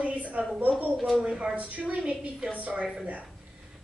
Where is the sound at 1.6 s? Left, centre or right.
Right.